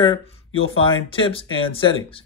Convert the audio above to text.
You'll find tips and settings.